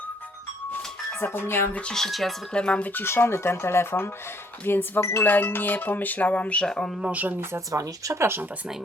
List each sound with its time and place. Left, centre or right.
1.2 s music: left
1.7 s speech: centre
2.0 s speech: centre
2.5 s speech: centre
2.9 s speech: left
4.6 s music: left
5.3 s music: left
6.7 s speech: centre
7.0 s speech: right
7.7 s speech: right